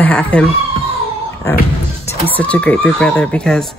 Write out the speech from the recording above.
Have him to be such a great big brother, because